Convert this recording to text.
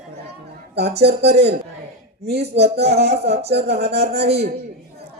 साक्षर करेल. मी स्वतः असाक्षर राहणार नाही.